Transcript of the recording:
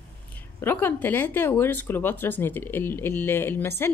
رقم 3، where is Cleopatra's Needle؟ المسلة.